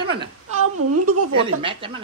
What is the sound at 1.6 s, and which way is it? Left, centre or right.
Speech, centre.